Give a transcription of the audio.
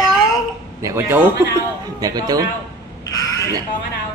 Nhà cô chú. Nhà cô chú. Nhà con ở đâu?